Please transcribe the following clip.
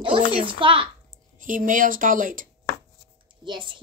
It was his fault. He made us got late. Yes,